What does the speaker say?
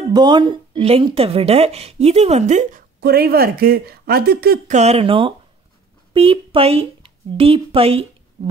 Bond லெங்க்த்தை விட இது வந்து குறைவாக இருக்குது. அதுக்கு காரணம் B by D by.